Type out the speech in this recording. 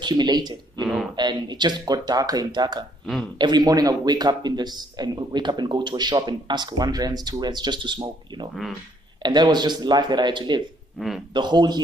Accumulated, you know, and it just got darker and darker. Every morning I would wake up in this and wake up and go to a shop and ask 1 rand, 2 rands just to smoke, you know. And that was just the life that I had to live. The whole year.